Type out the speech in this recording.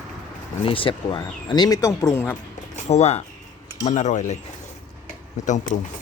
อันนี้แซ่บกว่าครับ อันนี้ไม่ต้องปรุงครับ เพราะว่ามันอร่อยเลย ไม่ต้องปรุง